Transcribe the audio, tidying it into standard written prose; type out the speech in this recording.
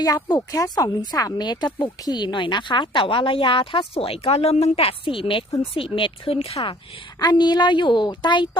ระยะปลูกแค่ 2-3 เมตรจะปลูกถี่หน่อยนะคะ แต่ว่าระยะถ้าสวยก็เริ่มตั้งแต่ 4 เมตรคูณ4เมตรขึ้นค่ะ อันนี้เราอยู่ใต้ต้น